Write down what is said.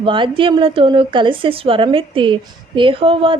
వాద్యములతోనూ కలిసి స్వరమెత్తి యెహోవా.